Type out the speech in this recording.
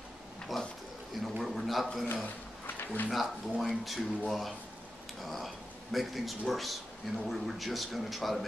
But, you know, we're not going to make things worse. You know, we're just going to try to make